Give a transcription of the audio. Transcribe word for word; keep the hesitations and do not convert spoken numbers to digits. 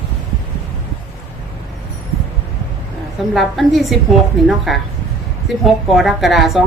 อ่าสำหรับวันที่ สิบหก นี่เนาะค่ะ สิบหก กรกฎาคม